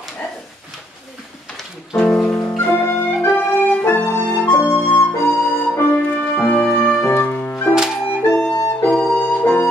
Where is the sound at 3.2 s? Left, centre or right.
Left.